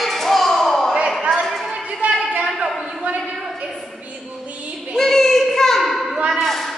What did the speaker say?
Boy. Okay, Ellie, you're going to do that again, but what you want to do is be leaving. Willie, come. You want to.